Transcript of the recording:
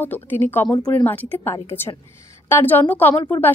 মতো তিনি কমলপুরের মাটিতে পা রেখেছেন। তার জন্য কমলপুরবাসী।